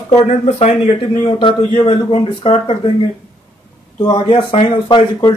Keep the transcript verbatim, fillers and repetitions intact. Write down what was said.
Coordinate में sign negative नहीं होता, तो ये वैल्यू को हम डिस्कार्ड कर देंगे। तो आ गया sine alpha is equal.